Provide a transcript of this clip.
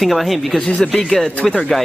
Think about him because he's a big Twitter guy.